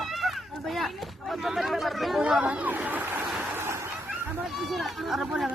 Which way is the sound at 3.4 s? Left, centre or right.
Right.